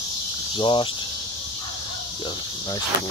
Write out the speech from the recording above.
Exhaust. Got a nice little